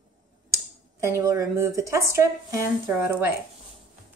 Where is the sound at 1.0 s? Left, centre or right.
Centre.